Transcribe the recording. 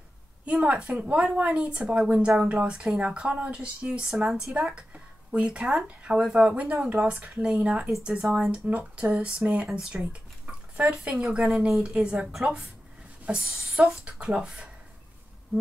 You might think, why do I need to buy window and glass cleaner? Can't I just use some antibac? Well, you can. However, window and glass cleaner is designed not to smear and streak. Third thing you're going to need is a cloth, a soft cloth.